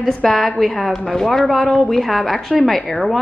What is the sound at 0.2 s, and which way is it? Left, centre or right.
Speech, centre.